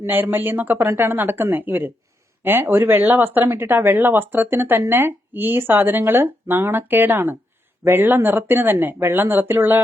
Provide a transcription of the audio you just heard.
നൈർമല്യം എന്നൊക്കെ പറഞ്ഞിട്ടാണ് നടക്കുന്നത് ഇവര്. ഒരു വെള്ള വസ്ത്രം ഇട്ടിട്ട് ആ വെള്ള വസ്ത്രത്തിന് തന്നെ ഈ സാധനങ്ങള് നാണക്കേടാണ്. വെള്ള നിറത്തിന് തന്നെ, വെള്ള നിറത്തിലുള്ള.